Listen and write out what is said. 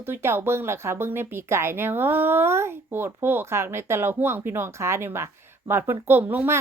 ตุเจ้าเบิ่งล่ะค่ะ เบิ่งในปีกายแน่ โอ้ย โพดโพคักในแต่ละฮวงพี่น้องขาเนี่ยมา บาดเพิ่นก้มลงมา